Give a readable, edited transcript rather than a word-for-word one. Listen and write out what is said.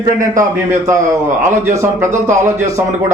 Independent మేము ఆలోచన చేస్తాం, పెద్దలతో ఆలోచన చేస్తామని కూడా.